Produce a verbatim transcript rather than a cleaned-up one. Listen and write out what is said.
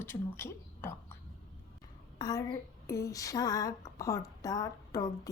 কচুরমুখীর টক। আর এই শাক ভর্তা টক।